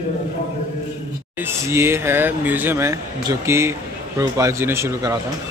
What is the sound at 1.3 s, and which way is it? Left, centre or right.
Speech, centre.